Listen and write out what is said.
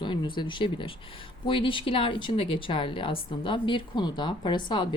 Önünüze düşebilir. Bu ilişkiler için de geçerli aslında. Bir konuda parasal bir